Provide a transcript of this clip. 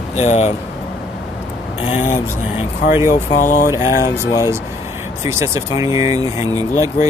Abs and cardio followed. Abs was 3 sets of 20 hanging leg raise.